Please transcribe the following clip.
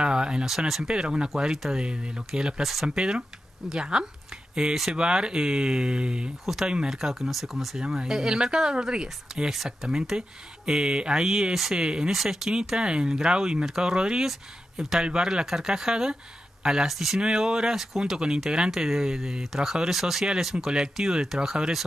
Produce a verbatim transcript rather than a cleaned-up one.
En la zona de San Pedro, una cuadrita de, de lo que es la Plaza San Pedro. Ya. Eh, ese bar, eh, justo hay un mercado que no sé cómo se llama. Ahí. El, el Mercado Rodríguez. Exactamente. Eh, ahí ese, en esa esquinita, en Grau y Mercado Rodríguez, está el bar La Carcajada. A las diecinueve horas, junto con integrantes de, de trabajadores sociales, un colectivo de trabajadores